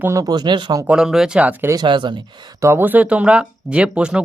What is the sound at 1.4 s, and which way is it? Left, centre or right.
Speech, right.